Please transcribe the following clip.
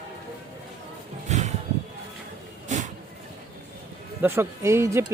দর্শক, এই যে।